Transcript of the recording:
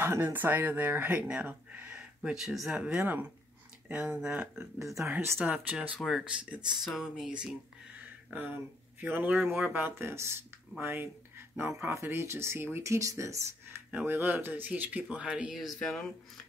On inside of there right now, which is that venom. And that the darn stuff just works. It's so amazing. If you want to learn more about this, my nonprofit agency, we teach this. And we love to teach people how to use venom.